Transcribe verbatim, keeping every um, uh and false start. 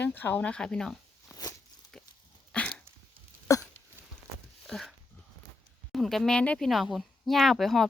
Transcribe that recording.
รื่องเขานะคะ พี่น้อง หุ่นกับแมนได้พี่น้องหุ่นย่าวไปหอด